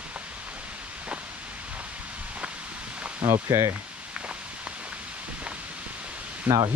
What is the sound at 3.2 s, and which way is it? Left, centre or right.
Speech, right.